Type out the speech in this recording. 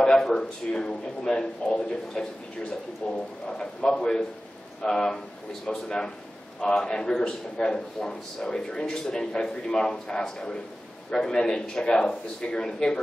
Effort to implement all the different types of features that people have come up with, at least most of them, and rigorously compare the performance. So if you're interested in any kind of 3D modeling task, I would recommend that you check out this figure in the paper.